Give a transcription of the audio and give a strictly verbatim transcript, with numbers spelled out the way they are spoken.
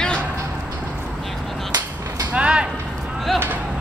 Hai.